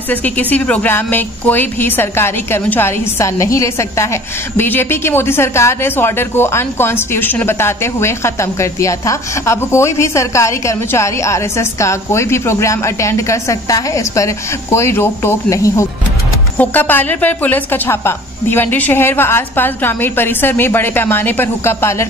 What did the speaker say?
के किसी भी प्रोग्राम में कोई भी सरकारी कर्मचारी हिस्सा नहीं ले सकता है। बीजेपी की मोदी सरकार ने इस ऑर्डर को अनकॉन्स्टिट्यूशनल बताते हुए खत्म कर दिया था। अब कोई भी सरकारी कर्मचारी आरएसएस का कोई भी प्रोग्राम अटेंड कर सकता है, इस पर कोई रोक टोक नहीं होगी। हुक्का पार्लर पर पुलिस का छापा। भिवंडी शहर व आसपास ग्रामीण परिसर में बड़े पैमाने पर हुक्का पार्लर।